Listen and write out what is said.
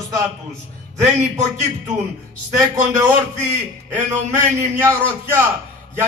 Τους. Δεν υποκύπτουν, στέκονται όρθιοι, ενωμένοι μια γροθιά.